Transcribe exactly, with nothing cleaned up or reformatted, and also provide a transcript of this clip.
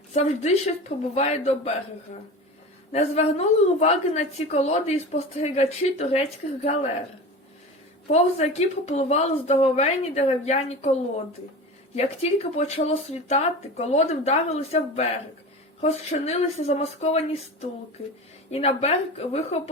Завжди щось прибуває до берега. Не звернули уваги на ці колоди і спостерігачі турецьких галер, повз які пропливали здоровенні дерев'яні колоди. Як тільки почало світати, колоди вдарилися в берег, розчинилися замасковані стулки, і на берег вихопили.